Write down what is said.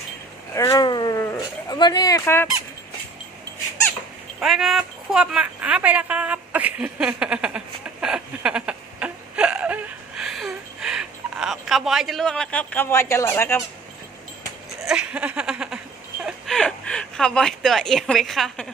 เออวันนี้ครับ ไปครับ ควบมาไปแล้วครับ คาวบอยจะล่วงแล้วครับคาวบอยจะหล่นแล้วครับ คาวบอยตัวเอียงไปข้าง